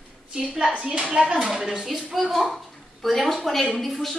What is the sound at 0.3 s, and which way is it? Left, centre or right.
A woman's voice, centre.